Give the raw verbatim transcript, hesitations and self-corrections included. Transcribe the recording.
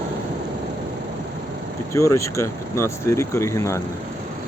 П'ятерочка, п'ятнадцятий рік, оригінальна.